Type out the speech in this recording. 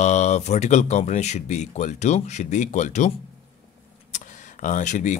Vertical component should be equal to